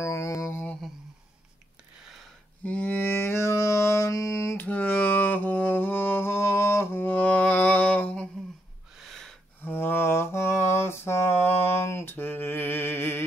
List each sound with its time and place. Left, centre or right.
0.0 s a sound: left
2.6 s music: left
4.6 s music: left
8.9 s gasp: centre
9.6 s mantra: left